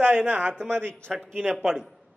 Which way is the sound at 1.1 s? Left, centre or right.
Centre.